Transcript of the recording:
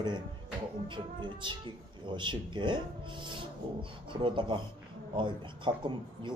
엄청 치기 쉽게 그러다가 가끔.